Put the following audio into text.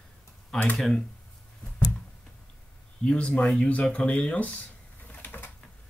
I can use my user Cornelius.